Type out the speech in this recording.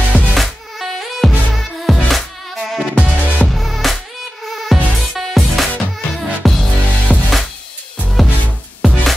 (no speech)